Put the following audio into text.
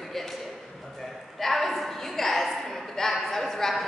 Get to. Okay. That was you guys came up with that because I was wrapping.